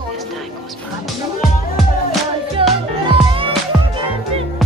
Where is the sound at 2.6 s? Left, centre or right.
Centre.